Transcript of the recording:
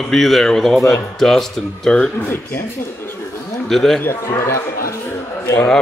Be there with all that dust and dirt. They canceled it this year, didn't they? Did they? Yeah, 'cause what happened last year. Well,